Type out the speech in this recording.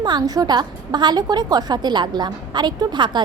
মাংসটা ভালো করে কষাতে লাগলাম আর একটু ঢাকা।